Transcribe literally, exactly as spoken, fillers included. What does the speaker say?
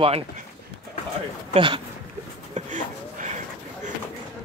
One.